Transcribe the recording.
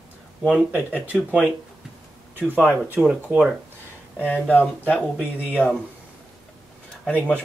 One at 2.25 or 2 1/4, and that will be the I think much